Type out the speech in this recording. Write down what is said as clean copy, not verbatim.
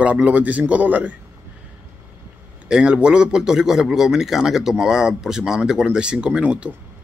Los $25. En el vuelo de Puerto Rico a República Dominicana, que tomaba aproximadamente 45 minutos,